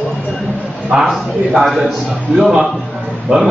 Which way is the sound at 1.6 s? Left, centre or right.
Centre.